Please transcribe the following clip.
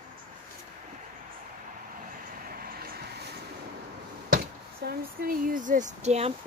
So I'm just going to use this damp